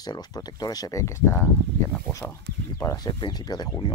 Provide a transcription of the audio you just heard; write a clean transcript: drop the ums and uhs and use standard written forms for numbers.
De los protectores se ve que está bien la cosa y para ser principio de junio.